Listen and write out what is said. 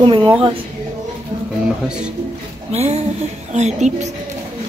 Comen hojas. ¿Comen hojas? Ay, tips.